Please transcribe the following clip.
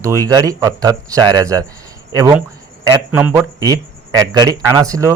2 গাড়ি অর্থাৎ 4000 এবং 1 নম্বর ইট এক গাড়ি আনা ছিল।